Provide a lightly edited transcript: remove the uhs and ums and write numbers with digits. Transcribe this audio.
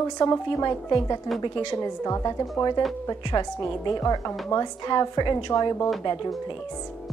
Some of you might think that lubrication is not that important, but trust me, they are a must-have for enjoyable bedroom plays.